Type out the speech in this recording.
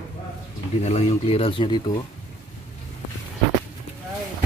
Hindi na lang yung clearance niya dito.